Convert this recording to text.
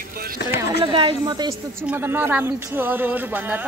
Hello guys, म त यस्तो छु, म त नराम्री छु अरू अरू भन्दा त।